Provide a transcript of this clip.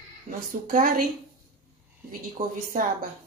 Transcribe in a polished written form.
Na sukari vijiko 7.